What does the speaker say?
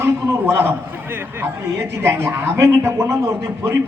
அவனுக்குன்னு ஒரு உலகம். அப்படி ஏத்திட்டாங்க. அவங்கிட்ட கொண்டு வந்து ஒருத்தன் பொறி.